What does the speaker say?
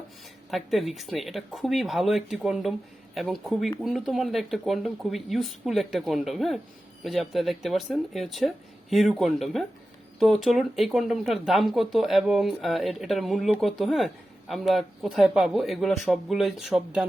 থাকতে রিস্ক নেই। এটা খুবই ভালো একটি কন্ডম এবং খুবই উন্নত মানের একটা কন্ডম, খুবই ইউজফুল একটা কন্ডম। হ্যাঁ, এই যে আপনারা দেখতে পাচ্ছেন, এ হচ্ছে হিরো কন্ডম। হ্যাঁ, তো চলুন এই কন্ডমটার দাম কত এবং এটার মূল্য কত, হ্যাঁ, আমরা কোথায় পাবো, এগুলো সবগুলোই সব।